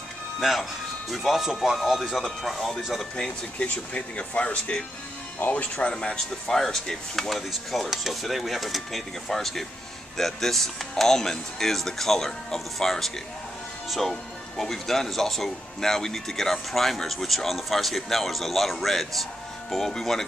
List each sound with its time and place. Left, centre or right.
0.4 s speech: centre
3.5 s speech: left
5.9 s speech: centre